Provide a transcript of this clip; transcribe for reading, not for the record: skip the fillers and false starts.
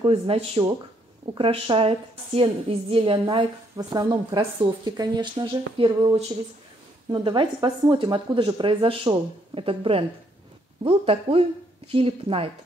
Такой значок украшает все изделия Nike, в основном кроссовки, конечно же, в первую очередь. Но давайте посмотрим, откуда же произошел этот бренд. Был такой Филипп Найт.